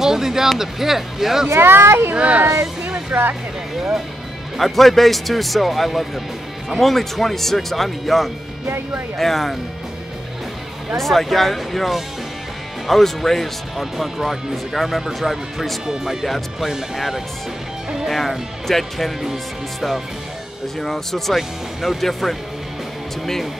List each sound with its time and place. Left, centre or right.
0.0 s speech: centre
1.6 s speech: right
2.1 s speech: right
3.1 s speech: right
4.6 s speech: centre
11.0 s speech: centre
20.8 s speech: centre